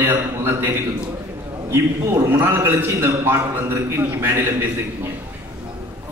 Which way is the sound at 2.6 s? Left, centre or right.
Right.